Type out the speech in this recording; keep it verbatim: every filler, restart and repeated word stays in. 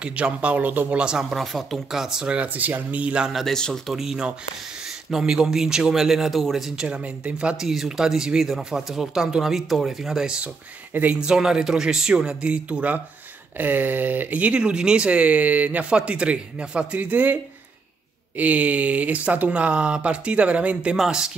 Che Giampaolo dopo la Samp non ha fatto un cazzo, ragazzi, sia al Milan, adesso al Torino. Non mi convince come allenatore, sinceramente. Infatti i risultati si vedono, ha fatto soltanto una vittoria fino adesso ed è in zona retrocessione addirittura. Eh, e ieri l'Udinese ne ha fatti tre, ne ha fatti tre e è stata una partita veramente maschia.